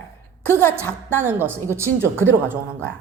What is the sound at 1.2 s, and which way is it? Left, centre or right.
A woman's voice, centre.